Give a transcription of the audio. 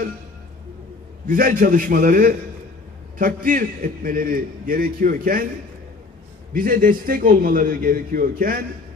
Güzel çalışmaları takdir etmeleri gerekiyorken, bize destek olmaları gerekiyorken.